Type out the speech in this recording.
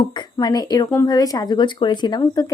মানে এরকমভাবে সাজগোজ করেছিলাম। তো।